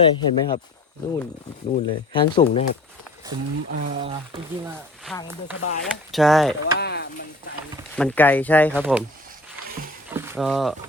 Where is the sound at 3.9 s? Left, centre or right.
Centre.